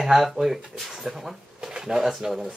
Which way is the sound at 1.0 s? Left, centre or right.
Centre.